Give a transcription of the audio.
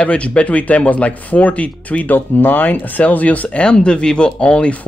Average battery time was like 43.9 Celsius and the Vivo only